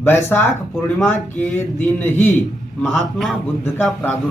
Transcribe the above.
वैशाख पूर्णिमा के दिन ही महात्मा बुद्ध का प्रादुर्भाव।